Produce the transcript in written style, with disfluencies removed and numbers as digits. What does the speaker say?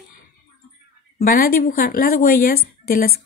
Van a dibujar las huellas de las